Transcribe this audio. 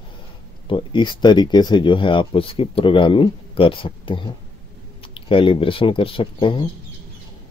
तो इस तरीके से जो है आप उसकी प्रोग्रामिंग कर सकते हैं, कैलिब्रेशन कर सकते हैं।